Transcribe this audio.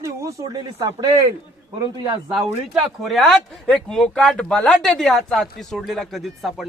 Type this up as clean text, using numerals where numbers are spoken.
ऊस सोडलेली सापडेल, परंतु या जावळीच्या खोऱ्यात एक मोकाट बलाढ्य देहाचा हत्ती सोडलेला कधीच सापडणार.